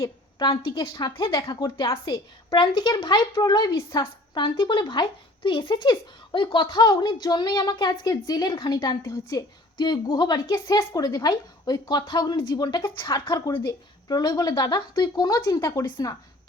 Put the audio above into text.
প্রান্তিকের সাথে দেখা করতে আসে প্রান্তিকের ভাই প্রলয় বিশ্বাস। প্রান্তিক বলে, ভাই তুই এসেছিস? ওই কথা অগ্নির জন্যই আমাকে আজকে জেলের ঘানি টানতে হচ্ছে। তুই ওই গুহবাড়িকে শেষ করে দে ভাই, ওই কথা অগ্নির জীবনটাকে ছারখার করে দে। প্রলয় বলে, দাদা তুই কোনো চিন্তা করিস না।